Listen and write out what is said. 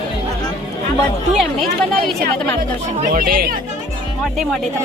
બધું એમણે જ બનાવ્યું છે. મેં તો માર્ગદર્શન મોઢે. મોઢે મોઢે.